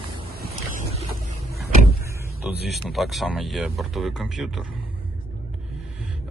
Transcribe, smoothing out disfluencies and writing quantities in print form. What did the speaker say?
Тут, звісно, так само є бортовий комп'ютер.